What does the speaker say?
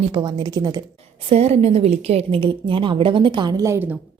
ഇപ്പോൾ വന്നിരിക്കുന്നത്. സാർ എന്നെ ഒന്ന് വിളിക്കുമായിരുന്നെങ്കിൽ ഞാൻ അവിടെ വന്ന് കാണില്ലായിരുന്നു.